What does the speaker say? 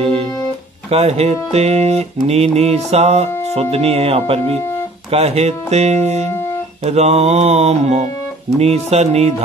कहते नी नी सा, शुद्ध नहीं है यहाँ पर भी। कहते राम नी सा नी।